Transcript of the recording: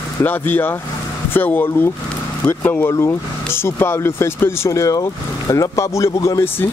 Lavi a, fè wòl ou, ret nan wòl ou, si w pa vle fè ekspedisyon dèyè w, lanp pa boule pou granmesi.